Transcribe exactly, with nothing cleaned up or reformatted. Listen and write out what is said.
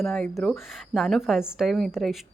ಇದ್ದರು. ನಾನು first time ಈ ಥರ ಇಷ್ಟು.